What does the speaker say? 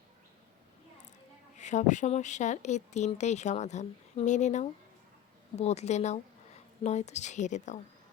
সব সমস্যার এই তিনটাই সমাধান: মেনে নাও, বদলে নাও, নয়তো ছেড়ে দাও।